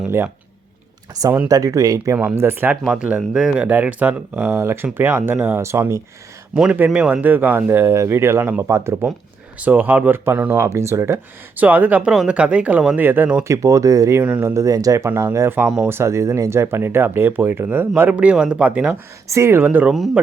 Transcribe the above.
இல்லையா, 7:30 to 8 PM அந்த slot மாற்றுலேருந்து director sir, Lakshmi Priya and then சுவாமி மூணு பேருமே வந்து அந்த வீடியோலாம் நம்ம பார்த்துருப்போம். So hard work பண்ணணும் அப்படின்னு சொல்லிட்டு. ஸோ அதுக்கப்புறம் வந்து கதைக்களம் வந்து எதை நோக்கி போகுது, ரீயூனியன் வந்தது, என்ஜாய் பண்ணாங்க, ஃபார்ம் ஹவுஸ் அது இதுன்னு என்ஜாய் பண்ணிவிட்டு அப்படியே போயிட்டு இருந்தது. மறுபடியும் வந்து பார்த்திங்கன்னா சீரியல் வந்து ரொம்ப